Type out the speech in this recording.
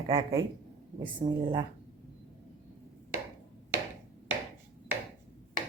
একা একাই। বিসমিল্লাহ।